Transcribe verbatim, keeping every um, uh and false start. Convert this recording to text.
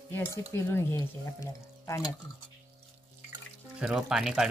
हे असे पेलून घ्यायचे आपल्याला पाण्यातून. सर्व पाणी काढून.